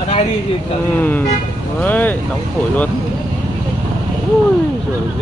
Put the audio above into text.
Đấy, nóng hổi luôn. Ui, rồi.